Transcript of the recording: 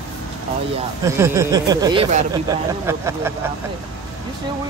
Oh yeah, man. Everybody be buying them up for real. You sure will.